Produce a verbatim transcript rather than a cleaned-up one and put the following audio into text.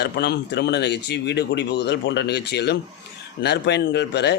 தர்ப்பணம், திருமண நிகழ்ச்சி, வீடு குடி புகுதல் போன்ற நிகழ்ச்சிகளிலும் நற்பயன்கள் பெற.